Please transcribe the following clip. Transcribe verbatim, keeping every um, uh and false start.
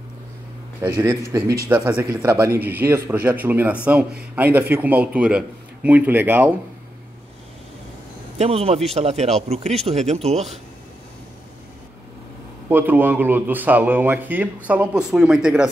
Pé direito te permite fazer aquele trabalhinho de gesso, projeto de iluminação, ainda fica uma altura muito legal. Temos uma vista lateral para o Cristo Redentor. Outro ângulo do salão aqui. O salão possui uma integração.